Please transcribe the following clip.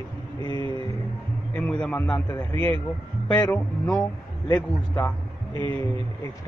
Es muy demandante de riego, pero no le gusta.